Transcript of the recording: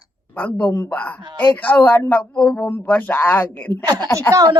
Magbomba. Ikaw ang magbubomba sa akin. Ikaw.